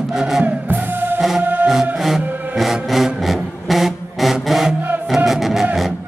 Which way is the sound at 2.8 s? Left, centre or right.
Centre.